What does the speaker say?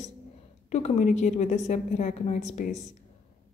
to communicate with the subarachnoid space.